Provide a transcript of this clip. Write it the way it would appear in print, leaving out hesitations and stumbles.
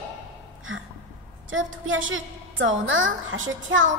哈，这个图片是走呢，还是跳？